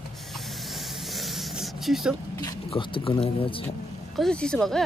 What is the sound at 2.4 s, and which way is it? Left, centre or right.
Speech, centre.